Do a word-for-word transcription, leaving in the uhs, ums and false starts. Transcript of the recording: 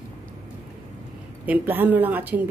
Timplahan mo lang atsin.